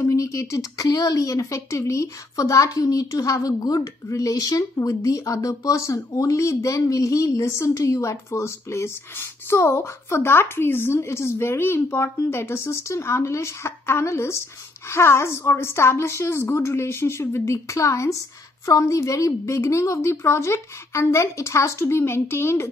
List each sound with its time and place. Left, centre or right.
0.0 s a woman's voice: left